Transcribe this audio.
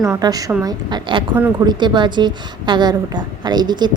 9টার সময়, আর এখন ঘড়িতে বাজে 11টা। আর এদিকে।